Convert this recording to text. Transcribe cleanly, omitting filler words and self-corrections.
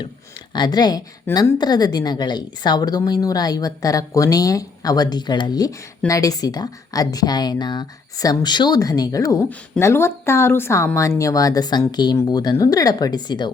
ಆದರೆ ನಂತರದ ದಿನಗಳಲ್ಲಿ 1950ರ ಕೊನೆಯ ಅವಧಿಗಳಲ್ಲಿ ನಡೆಸಿದ ಅಧ್ಯಯನ ಸಂಶೋಧನೆಗಳು 46 ಸಾಮಾನ್ಯವಾದ ಸಂಖ್ಯೆ ಎಂಬುದನ್ನು ದೃಢಪಡಿಸಿದವು.